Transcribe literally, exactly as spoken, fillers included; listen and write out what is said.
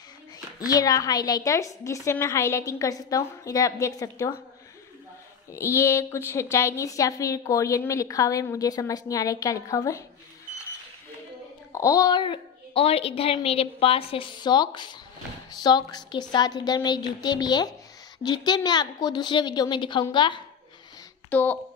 ये रहा हाइलाइटर्स जिससे मैं हाईलाइटिंग कर सकता हूँ। इधर आप देख सकते हो, ये कुछ चाइनीज़ या फिर कोरियन में लिखा हुआ है, मुझे समझ नहीं आ रहा है क्या लिखा हुआ है। और और इधर मेरे पास है सॉक्स। सॉक्स के साथ इधर मेरे जूते भी है। जूते मैं आपको दूसरे वीडियो में दिखाऊंगा। तो।